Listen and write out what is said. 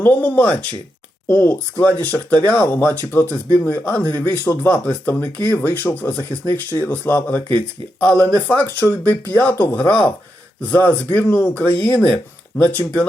Одному матчі у складі Шахтаря у матчі проти збірної Англії вийшло два представники, вийшов захисник ще Ярослав Ракицький. Але не факт, що би П'ятов грав за збірну України на чемпіонаті.